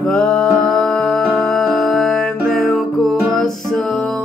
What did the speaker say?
Vai, meu coração.